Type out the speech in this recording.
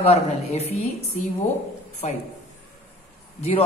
Carbonyl FeCO5 0.